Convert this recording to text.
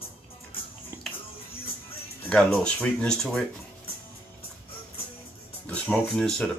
It got a little sweetness to it. The smokiness of the